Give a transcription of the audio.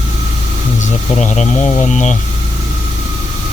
Запрограмовано.